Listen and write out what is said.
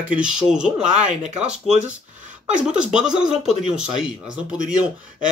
Aqueles shows online, aquelas coisas. Mas muitas bandas, elas não poderiam sair, elas não poderiam.